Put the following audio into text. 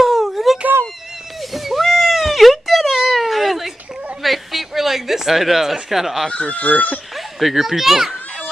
Here they come! Whee! You did it! I was like, my feet were like this. I know, it's kind of awkward for bigger people.